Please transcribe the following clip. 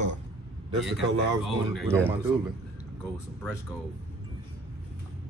That's the color I was going with on my dually. Go with some brush gold.